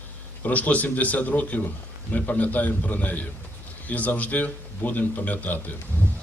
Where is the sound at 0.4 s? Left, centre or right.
Left.